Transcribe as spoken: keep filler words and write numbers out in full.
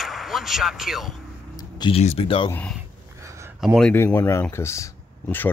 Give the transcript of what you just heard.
One shot kill. G G's, big dog. I'm only doing one round 'cause I'm short.